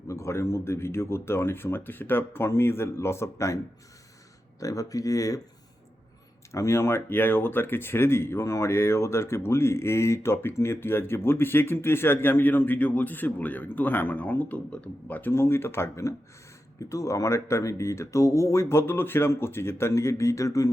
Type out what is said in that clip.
ঘরের মধ্যে ভিডিও করতে হয় অনেক সময়, তো সেটা for me is a loss of time. তাই ভাবছি যে আমি আমার এআই অবতারকে ছেড়ে দিই এবং আমার এআই অবতারকে বলি, এই টপিক নিয়ে তুই আজকে বলবি। সে কিন্তু এসে আজকে আমি যেরকম ভিডিও বলছি সে বলে যাবে, কিন্তু হ্যাঁ, মানে আমার মতো বাচনভঙ্গিটা থাকবে না, কিন্তু আমার একটা আমি ডিজিটাল, তো ও ওই ভদ্রলোক সেরকম করছে যে তার নিজের ডিজিটাল টুইন।